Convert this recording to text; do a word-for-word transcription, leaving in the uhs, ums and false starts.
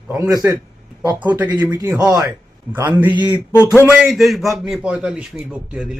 কংগ্রেসের পক্ষ থেকে যে মিটিং হয়, গান্ধীজি প্রথমেই দেশভাগ নিয়ে পঁয়তাল্লিশ মিনিট বক্তৃতা দিলেন।